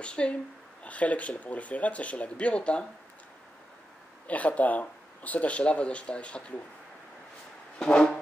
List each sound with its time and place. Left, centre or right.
0.0 s speech: centre
4.3 s speech: left
7.8 s speech: centre